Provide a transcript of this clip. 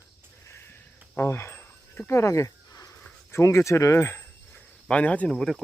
특별하게 좋은 개체를 많이 하지는 못했고.